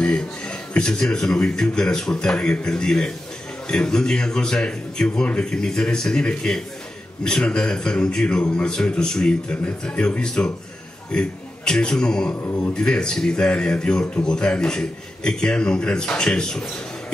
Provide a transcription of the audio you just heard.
Questa sera sono qui più per ascoltare che per dire. L'unica cosa che voglio e che mi interessa dire è che mi sono andato a fare un giro come al solito su internet e ho visto che ce ne sono diversi in Italia di ortobotanici e che hanno un gran successo.